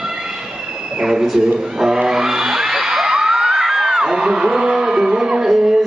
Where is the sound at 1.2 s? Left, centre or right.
Centre.